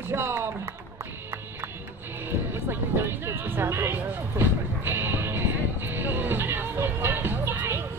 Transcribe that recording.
Job. Looks like the village kids what's happening now.